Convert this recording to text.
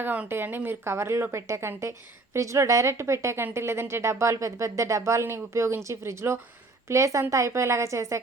ఉంటాయండి. మీరు కవర్లో పెట్టే కంటే, ఫ్రిడ్జ్లో డైరెక్ట్ పెట్టే కంటే, లేదంటే డబ్బాలు పెద్ద పెద్ద డబ్బాలని ఉపయోగించి ఫ్రిడ్జ్లో ప్లేస్ అంతా అయిపోయేలాగా చేసే.